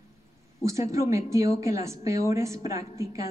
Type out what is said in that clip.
Usted prometió que las peores prácticas